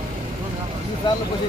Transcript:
ఎన్నిసార్లు.